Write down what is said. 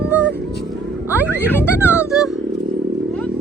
Ay, elinden aldı.